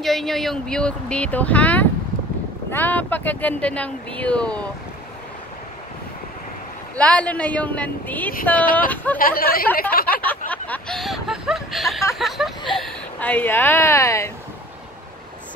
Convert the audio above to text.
Enjoy nyo yung view dito, ha? Napakaganda ng view. Lalo na yung nandito. Lalo yung Ayan.